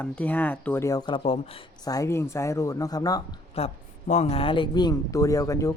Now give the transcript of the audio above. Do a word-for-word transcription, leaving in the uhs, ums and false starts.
ที่ ห้า ตัวเดียวครับผม สายวิ่งสายรูดเนาะครับเนาะครับมองหาเลขวิ่งตัวเดียวกันอยู่